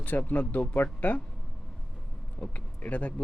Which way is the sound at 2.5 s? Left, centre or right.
Left.